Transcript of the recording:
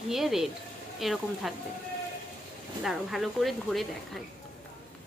ঘিয়ে রেড এরকম থাকবে। দাঁড়াও, ভালো করে ধরে দেখাই।